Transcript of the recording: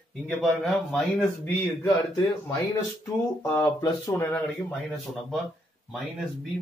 இங்க பாருங்க, minus B இருக்கு. அடுத்து -2 + 1 என்ன கிடைக்கும்? -1. அப்ப மைனஸ் பி.